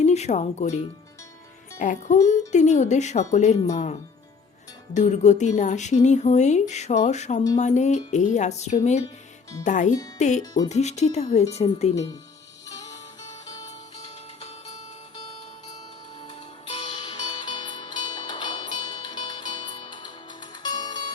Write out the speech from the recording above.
তিনি শঙ্করী। এখন তিনি ওদের সকলের মা। দুর্গতি নাশিনী হয়ে সসম্মানে এই আশ্রমের দায়িত্বে অধিষ্ঠিতা হয়েছেন তিনি।